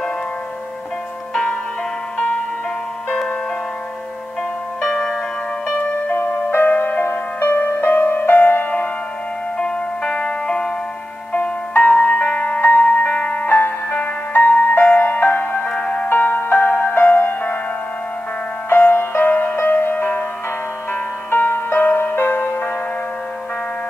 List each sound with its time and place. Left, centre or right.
1.3 s music: centre
2.1 s music: left
4.9 s music: centre
5.8 s music: left
6.5 s music: left
9.6 s music: centre
11.7 s music: left
13.2 s music: left
13.5 s music: left
16.1 s music: left
18.7 s music: left